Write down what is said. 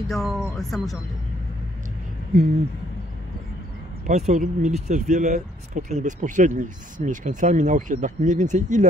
Do samorządu. Państwo mieliście też wiele spotkań bezpośrednich z mieszkańcami na osiedlach. Mniej więcej ile